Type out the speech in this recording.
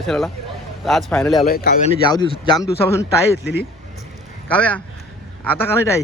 दसऱ्याला. तर आज फायनली आलो आहे. काव्याने जाम दिवसापासून टाय घेतलेली. काव्या, आता का नाही टाय?